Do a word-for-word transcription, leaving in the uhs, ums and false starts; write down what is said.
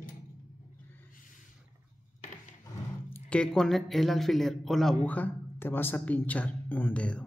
Que con el alfiler o la aguja te vas a pinchar un dedo.